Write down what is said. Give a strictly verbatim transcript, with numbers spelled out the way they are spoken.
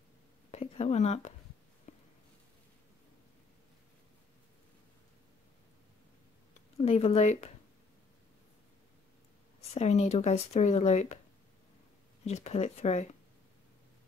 Pick that one up, leave a loop, sewing needle goes through the loop and just pull it through.